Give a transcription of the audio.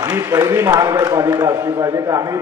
ही पहिली महानगरपालिका असली पाहिजे का आम्ही.